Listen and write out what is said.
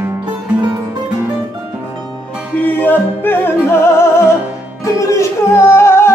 E a pena que me desgraça.